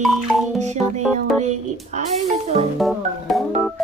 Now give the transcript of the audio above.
시원해요, 우리 애기. 아이고, 좋아요.